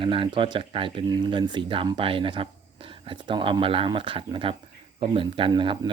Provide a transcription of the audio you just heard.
นานๆก็จะกลายเป็นเงินสีดำไปนะครับ อาจจะต้องเอามาล้างมาขัดนะครับ ก็เหมือนกันนะครับ